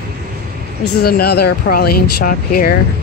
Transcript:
This is another praline shop here.